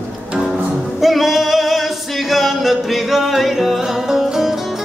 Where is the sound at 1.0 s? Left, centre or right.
Centre.